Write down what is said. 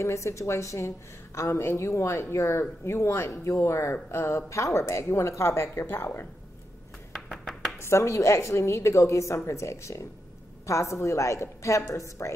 In this situation, and you want your power back. You want to call back your power. Some of you actually need to go get some protection, possibly like a pepper spray.